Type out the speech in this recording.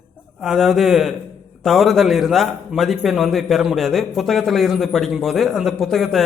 அதாவது தவறுதல் இருந்தால் மதிப்பெண் வந்து பெற முடியாது. புத்தகத்தில் இருந்து படிக்கும்போது அந்த புத்தகத்தை.